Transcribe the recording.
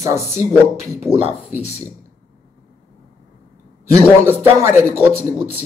And see what people are facing. You go understand why they call Tinubu.